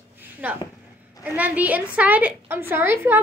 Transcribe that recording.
No. And then the inside, I'm sorry if you have